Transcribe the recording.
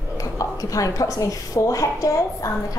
Occupying approximately 4 hectares. The